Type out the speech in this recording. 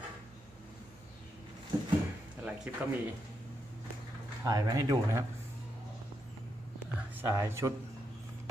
หลายคลิปก็มี ถ่ายไว้ให้ดูนะครับ สายชุด